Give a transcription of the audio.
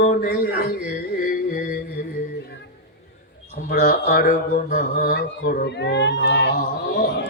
আমরা আর গুনাহ করব না।